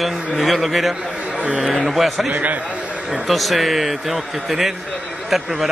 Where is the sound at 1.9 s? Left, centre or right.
Centre.